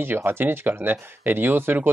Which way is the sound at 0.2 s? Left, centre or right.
Right.